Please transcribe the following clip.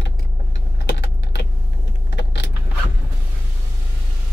(no speech)